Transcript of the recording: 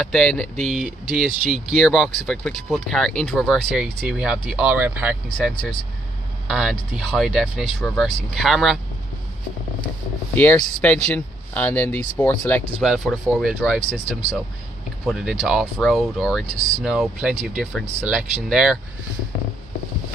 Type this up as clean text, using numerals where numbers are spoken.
Then the DSG gearbox. If I quickly put the car into reverse here, you see we have the all-round parking sensors and the high definition reversing camera, the air suspension, and then the Sport Select as well for the four-wheel drive system. So you can put it into off-road or into snow, plenty of different selection there.